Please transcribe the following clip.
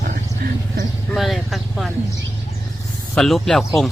บ่ได้พักผ่อน สรุปแล้วโค้ง